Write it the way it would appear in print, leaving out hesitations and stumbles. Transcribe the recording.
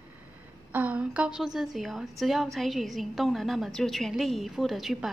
告诉自己哦，只要采取行动了，那么就全力以赴的去把。